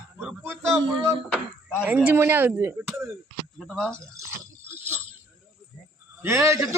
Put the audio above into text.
ஒரு பூத்தா புழு. 5 மணி ஆகுது. கிட்டவா? ஏ கிட்ட.